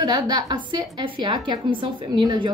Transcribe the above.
Da ACFA, que é a Comissão Feminina de